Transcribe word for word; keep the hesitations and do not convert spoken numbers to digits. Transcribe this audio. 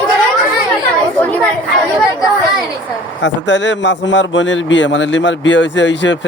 আচ্ছা, তাহলে মাসুমার বোনের বিয়ে, মানে লিমার বিয়ে হয়েছে, এই হিসেবে।